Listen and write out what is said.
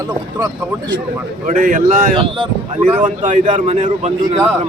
ಎಲ್ಲ ಉತ್ತರ ತಗೊಂಡು ಶುರು ಮಾಡಿ. ನೋಡಿ, ಎಲ್ಲ ಅಲ್ಲಿರುವಂತ ಐದಾರು ಮನೆಯವರು ಬಂದು ನನ್ನ ಹತ್ರ.